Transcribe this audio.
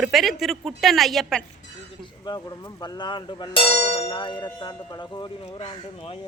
பேர் திருக்குட்டன் ஐயப்பன். குடும்பம் பல்லாண்டு பல்லாண்டு பல்லாயிரத்தாண்டு பல கோடி நூறாண்டு நோய.